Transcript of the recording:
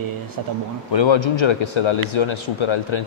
È stata buona. Volevo aggiungere che se la lesione supera il 30